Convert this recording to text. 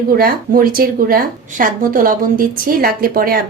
গুঁড়া, মরিচের গুঁড়া, স্বাদ মতো লবণ দিচ্ছি, লাগলে পরে।